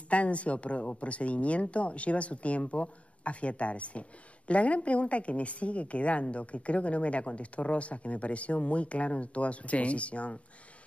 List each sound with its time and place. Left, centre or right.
0.1 s speech: left